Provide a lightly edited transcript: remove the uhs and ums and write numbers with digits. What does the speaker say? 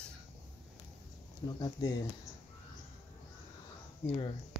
Look at the mirror.